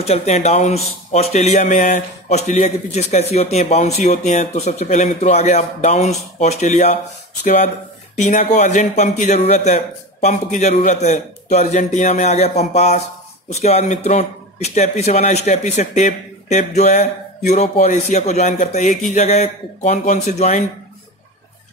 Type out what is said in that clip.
चलते हैं downs Australia में है। ऑस्ट्रेलिया की पिचेस कैसी होती हैं? बाउंसी होती हैं। तो सबसे पहले मित्रों आ गया डाउन्स ऑस्ट्रेलिया। उसके बाद टीना को अर्जेंट पंप की जरूरत है, पंप की जरूरत है, तो अर्जेंटीना में आ गया पंपास। उसके बाद मित्रों स्टेपी से बना, स्टेपी से टेप, टेप जो है यूरोप और एशिया को ज्वाइन करता है। एक ही जगह कौन कौन से ज्वाइंट।